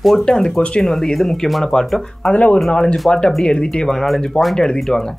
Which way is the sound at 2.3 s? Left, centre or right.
Left.